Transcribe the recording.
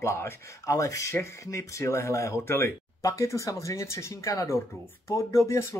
Pláž, ale všechny přilehlé hotely. Pak je tu samozřejmě třešínka na dortu v podobě.